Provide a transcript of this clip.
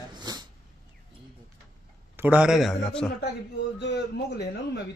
थोड़ा हरा रहा है आपसा। जो मोगले है ना उनमें भी।